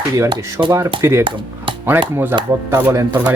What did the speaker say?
প্রিয় আর কি, সবার প্রিয় একদম। অনেক মজা, ভর্তা বলেন তরকারি।